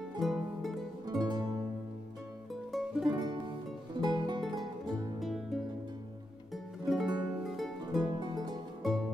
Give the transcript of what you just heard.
(no speech)